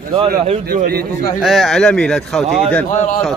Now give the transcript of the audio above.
لا لا حيردوا. على ميلاد خوتي. إذا.